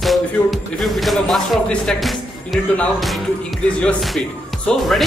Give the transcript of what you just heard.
So if you become a master of these techniques, you need to increase your speed. So ready?